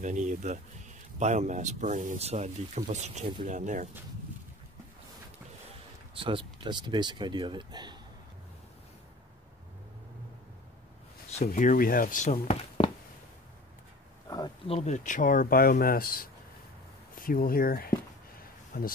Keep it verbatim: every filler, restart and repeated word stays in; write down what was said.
Any of the biomass burning inside the combustion chamber down there. So that's, that's the basic idea of it. So here we have some a uh, little bit of char biomass fuel here on the